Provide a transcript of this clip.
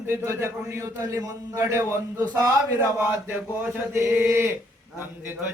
ಧ್ವಜ ಕುಣಿಯುತ್ತಲಿ ಮುಂಗಡೆ 1000 ವಾದ್ಯ ಘೋಷದಿ ನಂದಿ ಧ್ವಜ.